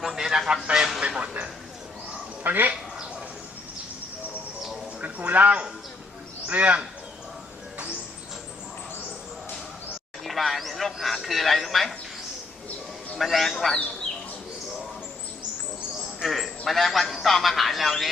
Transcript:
พวกนี้นะครับเต็มไปหมดเลย คราวนี้ คุณครูเล่า เรื่อง อีวาเนี่ยโรคหาคืออะไรรู้ไหม แมลงวัน แมลงวันที่ตอมอาหารเราเนี่ย